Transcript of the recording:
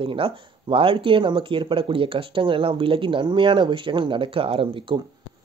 வாழ்க்கையில் நமக்கு ஏற்படக்கூடிய கஷ்டங்கள் எல்லாம் விலகி நன்மையான விஷயங்கள் நடக்க ஆரம்பிக்கும்.